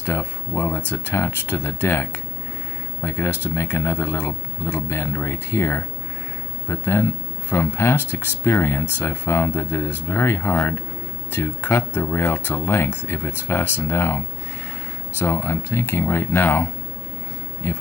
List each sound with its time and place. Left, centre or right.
0.0 s speech: left